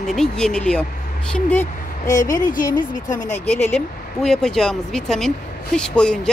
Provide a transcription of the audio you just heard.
Yeniliyor. Şimdi vereceğimiz vitamine gelelim. Bu yapacağımız vitamin kış boyunca.